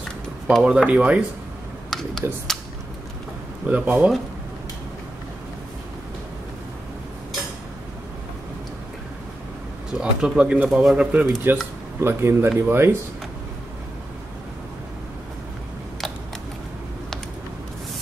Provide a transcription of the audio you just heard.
Power the device just with the power. So after plugging the power adapter, we just plug in the device.